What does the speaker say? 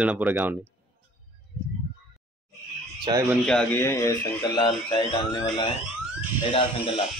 पूरा गांव ने। चाय बन के आ गई है। ये शंकरलाल चाय डालने वाला है। चाय डाल शंकरलाल।